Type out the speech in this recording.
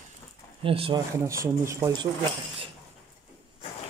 Yeah, so how can I sum this place up, guys?